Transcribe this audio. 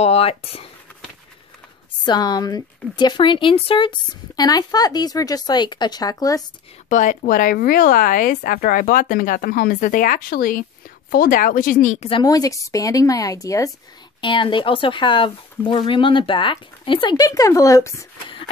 Bought some different inserts, and I thought these were just like a checklist, but what I realized after I bought them and got them home is that they actually fold out, which is neat because I'm always expanding my ideas, and they also have more room on the back, and it's like bank envelopes.